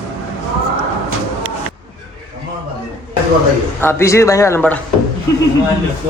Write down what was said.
ആ പീസ് ഭയങ്കര അലമ്പാടാ.